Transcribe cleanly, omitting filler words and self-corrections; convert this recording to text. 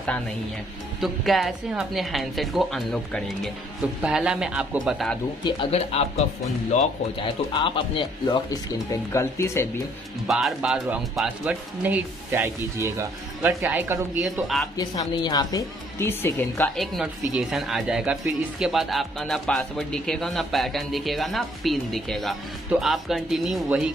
पता नहीं है। तो कैसे हम अपने हैंडसेट को अनलॉक करेंगे? तो पहला मैं आपको बता दूं कि अगर आपका फ़ोन लॉक हो जाए तो आप अपने लॉक स्क्रीन पे गलती से भी बार बार रॉन्ग पासवर्ड नहीं ट्राई कीजिएगा। अगर ट्राई करोगे तो आपके सामने यहाँ पे 30 सेकेंड का एक नोटिफिकेशन आ जाएगा। फिर इसके बाद आपका ना पासवर्ड दिखेगा, ना पैटर्न दिखेगा, ना पिन दिखेगा। तो आप कंटिन्यू वही।